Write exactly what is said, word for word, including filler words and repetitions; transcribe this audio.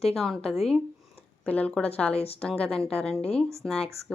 ఉంటుంది. పిల్లలు కూడా చాలా ఇష్టంగా తింటారండి స్నాక్స్కి.